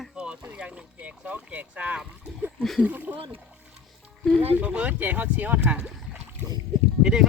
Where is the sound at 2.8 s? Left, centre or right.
Right.